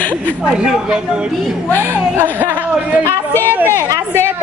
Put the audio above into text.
I said that. I said.